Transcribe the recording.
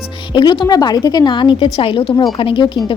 এগুলো তোমরা বাড়ি থেকে না নিতে চাইলেও তোমরা ওখানে গিয়েও কিনতে।